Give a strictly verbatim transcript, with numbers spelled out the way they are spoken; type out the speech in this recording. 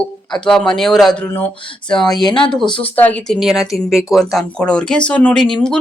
ಅಥವಾ ಮನೆಯವರಾದ್ರೂ ಏನಾದರೂ ಹೊಸ ಹೊಸದಾಗಿ ತಿಂಡಿಯನ್ನ ತಿನ್ನಬೇಕು ಅಂತ ಅನ್ಕೊಳ್ಳೋರ್ಗೆ. ಸೊ ನೋಡಿ, ನಿಮಗೂ.